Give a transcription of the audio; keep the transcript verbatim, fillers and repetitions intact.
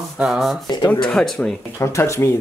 Uh-huh. Don't touch me. Don't touch me.